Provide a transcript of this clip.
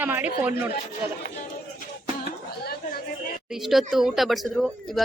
ಮಾಡಿ ಫೋನ್ ನೋಡ್ತಾರೆ ಇವಾಗ. ಇಷ್ಟೊತ್ತು ಊಟ ಬಡಿಸಿದ್ರು ಇವಾಗ.